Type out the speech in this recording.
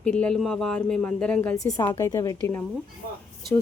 పిల్లలు, మా వారు, మేమందరం కలిసి సాకైతే పెట్టినాము.